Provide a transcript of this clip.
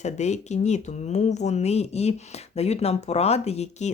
Деякі ні. Тому вони і дають нам поради, які